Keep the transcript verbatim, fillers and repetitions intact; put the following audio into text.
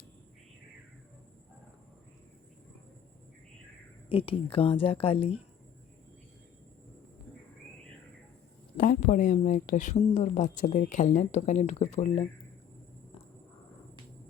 এটি গাঁজা কালী। তারপরে আমরা একটা সুন্দর বাচ্চাদের খেলনার দোকানে ঢুকে পড়লাম।